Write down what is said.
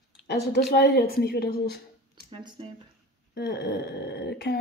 Also das weiß ich jetzt nicht, wer das ist. Mein Snape. Keine.